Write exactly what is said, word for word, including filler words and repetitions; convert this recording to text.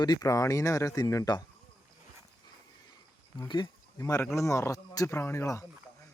ഒരു പ്രാണീനെ വരെ തിന്നുട്ടാ. നോക്കി, ഈ മരങ്ങൾ നിറച്ച് പ്രാണികളാ.